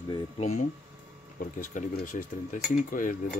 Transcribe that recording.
De plomo, porque es calibre 6.35, es de